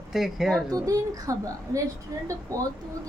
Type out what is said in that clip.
থেকে খেয়ে আসবো। কতদিন খাবা রেস্টুরেন্টে? কতদিন?